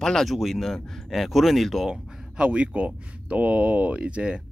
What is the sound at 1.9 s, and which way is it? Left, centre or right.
Speech, right.